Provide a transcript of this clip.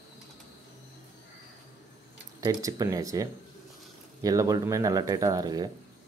Tight check பண்ணியாச்சு. எல்லா போல்ட்டுமே நல்லா டைட்டாக தான் இருக்குது.